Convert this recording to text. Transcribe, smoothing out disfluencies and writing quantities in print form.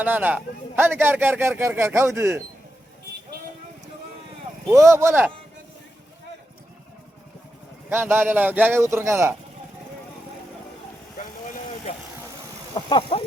ना ना हा कर कर कर कर कर खाऊ दे. ओ बोला, कांदा आलेला घ्या, काय उतरून कांदा.